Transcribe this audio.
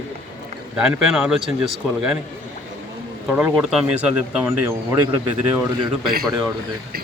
దానిపైన ఆలోచన చేసుకోవాలి. కానీ తొడలు కొడతాం, మీసాలు చెప్తామంటే ఎవడు ఇక్కడ బెదిరేవాడు లేడు, భయపడేవాడు లేడు.